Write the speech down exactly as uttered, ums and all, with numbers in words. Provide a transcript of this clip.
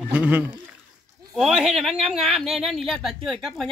โอ้ยเห็นมันงามๆแน่นั่นนี่แล้วแต่เจอกับพ่อ